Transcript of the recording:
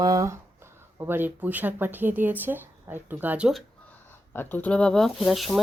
মা ও বাড়ির পুঁই শাক পাঠিয়ে দিয়েছে আর একটু গাজর। আর তুলতুলা বাবা ফেরার সময়।